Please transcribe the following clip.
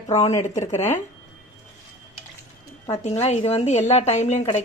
PRAN எடுத்துருக்கிறேன். பார்த்தீங்களா, இது வந்து எல்லா டைம்லேயும் கிடைக்கும்.